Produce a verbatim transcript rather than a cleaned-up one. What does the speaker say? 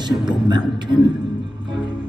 Simple mountain.